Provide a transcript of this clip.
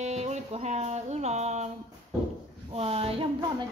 Ua li kuv hais wb los uas yog Nplog no.